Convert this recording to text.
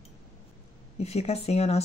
E fica assim o nosso.